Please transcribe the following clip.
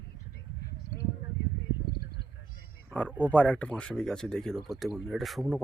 আর ওপার একটা 500 বিঘা আছে, দেখিয়ে দেবো প্রত্যেক বন্ধু। এটা শুকনো।